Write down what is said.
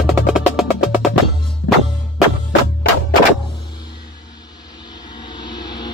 (no speech)